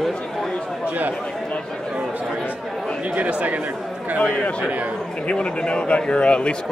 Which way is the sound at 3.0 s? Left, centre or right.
Right.